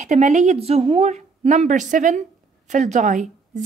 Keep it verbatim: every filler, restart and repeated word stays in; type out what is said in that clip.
احتمالية ظهور number seven في ال die.